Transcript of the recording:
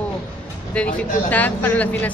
De dificultad para la financiación.